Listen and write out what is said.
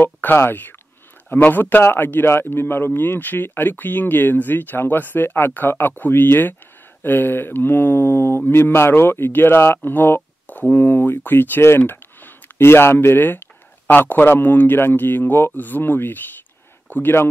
Kayo. Amavuta agira imimaro myinshi, ariko iy'ingenzi cyangwa se akubiye mu mimaro igera nko ku 9. Iya mbere, akora mu ngirangingo z'umubiri kugira ngo.